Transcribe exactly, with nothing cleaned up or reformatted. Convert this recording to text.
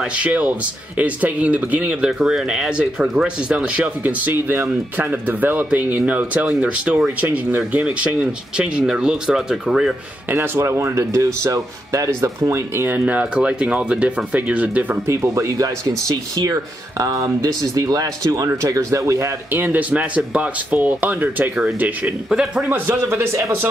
My shelves is taking the beginning of their career, and as it progresses down the shelf, you can see them kind of developing, you know, telling their story, changing their gimmicks, changing, changing their looks throughout their career, and that's what I wanted to do. So that is the point in uh, collecting all the different figures of different people. But you guys can see here, um, this is the last two Undertakers that we have in this massive box full Undertaker edition. But that pretty much does it for this episode.